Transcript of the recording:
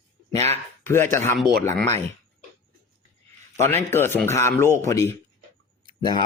เนี่ยเพื่อจะทำโบสถ์หลังใหม่ ตอนนั้นเกิดสงครามโลกพอดี นะครับ